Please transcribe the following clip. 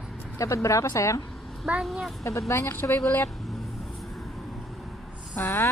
Dapat berapa sayang? Banyak. Dapat banyak, coba ibu lihat. Wah.